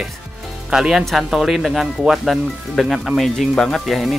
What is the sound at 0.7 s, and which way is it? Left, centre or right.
Speech, centre.